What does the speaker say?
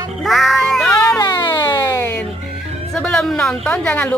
Doren. Sebelum nonton jangan lupa.